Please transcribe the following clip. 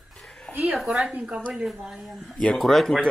И аккуратненько выливаем. И аккуратненько.